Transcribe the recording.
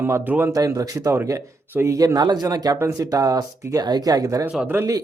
ನಮ್ಮ ಧ್ರುವಂತ ಅಂಡ್ ರಕ್ಷಿತಾ ಅವರಿಗೆ. ಸೊ ಹೀಗೆ ನಾಲ್ಕು ಜನ ಕ್ಯಾಪ್ಟನ್ಸಿ ಟಾಸ್ಕ್ಗೆ ಆಯ್ಕೆ ಆಗಿದ್ದಾರೆ. ಸೊ ಅದರಲ್ಲಿ.